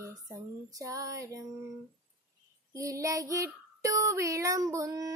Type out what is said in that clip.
സഞ്ചാരം. ഇലയിട്ടു വിളമ്പുന്ന.